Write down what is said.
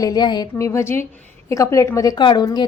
आहेत. मी भजी एका प्लेटमध्ये काढून घेत.